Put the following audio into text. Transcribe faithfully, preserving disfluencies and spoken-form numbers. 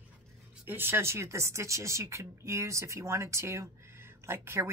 It shows you the stitches you could use if you wanted to. Like here we